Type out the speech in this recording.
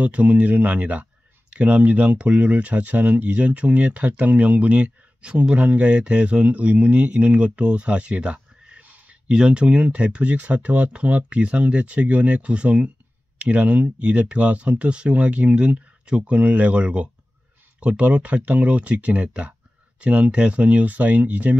드문 일은 아니다. 그러나 민주당 본류를 자처하는 이 전 총리의 탈당 명분이 충분한가에 대해서는 의문이 있는 것도 사실이다. 이 전 총리는 대표직 사퇴와 통합 비상대책위원회 구성이라는 이 대표가 선뜻 수용하기 힘든 조건을 내걸고 곧바로 탈당으로 직진했다. 지난 대선 이후 쌓인 이재명